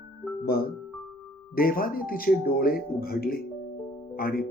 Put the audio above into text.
मग देवाने तिचे डोळे उघडले आणि.